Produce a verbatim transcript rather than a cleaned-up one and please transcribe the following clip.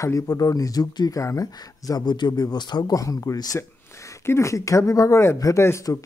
খালী পদৰ নিযুক্তিৰ কাৰণে যাৱতীয় ব্যৱস্থাও গ্ৰহণ কৰিছে। কিন্তু শিক্ষা বিভাগৰ এডভাৰটাইজটো।